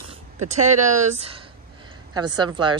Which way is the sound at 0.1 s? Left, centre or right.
Centre.